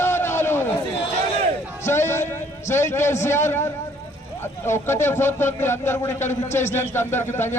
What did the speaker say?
జై జై కేసీఆర్. ఒక్కటే ఫోన్ మీ అందరు కూడా ఇక్కడ విచ్చేసినందుకు అందరికి ధన్యవాదాలు.